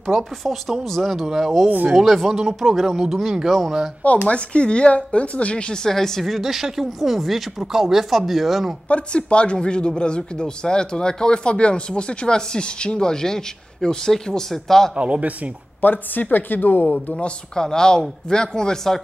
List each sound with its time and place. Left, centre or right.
0.0 s speech: centre
4.3 s speech: left
5.9 s speech: centre
8.8 s speech: left
15.0 s speech: right
15.8 s a woman's voice: left
17.6 s speech: centre